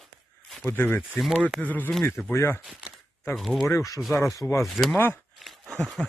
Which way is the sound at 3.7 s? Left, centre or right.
Left.